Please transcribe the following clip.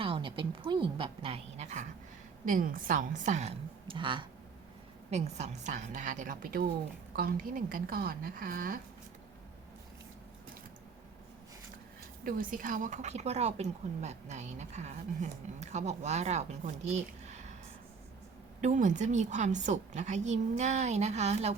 เราเนี่ยเป็นผู้หญิงแบบไหนนะคะ1 2 3นะคะ1 2 3นะคะ เดี๋ยวเราไปดูกองที่ 1 กันก่อนนะคะ ดูสิคะว่าเขาคิดว่าเราเป็นคนแบบไหนนะคะเขาบอกว่าเราเป็นคนที่ ดูเหมือนจะมีความสุขนะคะ ยิ้มง่ายนะคะแล้ว